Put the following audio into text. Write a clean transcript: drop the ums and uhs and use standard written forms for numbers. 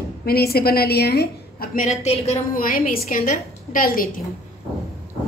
मैंने इसे बना लिया है। अब मेरा तेल गर्म हुआ है, मैं इसके अंदर डाल देती हूँ।